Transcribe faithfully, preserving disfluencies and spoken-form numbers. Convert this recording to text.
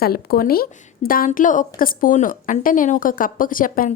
కలుపుకొని దాంట్లో ఒక్క స్పూను, అంటే నేను ఒక కప్పుకి చెప్పాను.